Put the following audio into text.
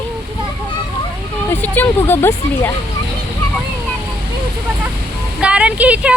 कशी चिंकू ग बसली या, कारण की ही.